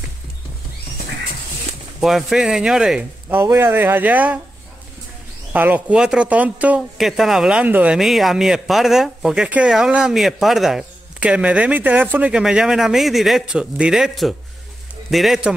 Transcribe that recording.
Pues en fin, señores, os voy a dejar ya a los cuatro tontos que están hablando de mí a mi espalda, porque es que hablan a mi espalda. Que me dé mi teléfono y que me llamen a mí directo, directo, directo.